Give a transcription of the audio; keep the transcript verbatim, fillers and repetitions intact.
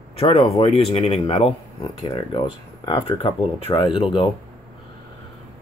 Try to avoid using anything metal. Okay, there it goes. After a couple little tries, it'll go.